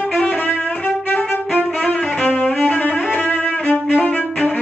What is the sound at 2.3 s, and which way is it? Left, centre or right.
Music, left.